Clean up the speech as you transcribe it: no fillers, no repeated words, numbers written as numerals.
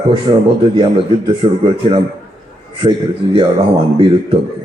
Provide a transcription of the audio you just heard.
ঘোষণার মধ্যে দিয়ে আমরা যুদ্ধ শুরু করেছিলাম শহীদ প্রেসিডেন্ট জিয়াউর রহমান বীর উত্তমকে।